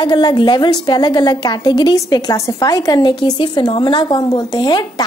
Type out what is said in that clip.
अलग अलग लेवल्स पे, अलग अलग कैटेगरीज पे क्लासिफाई करने की, इसी फिनोमेना को हम बोलते हैं।